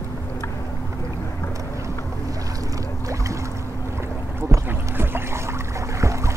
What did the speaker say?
Hold this one.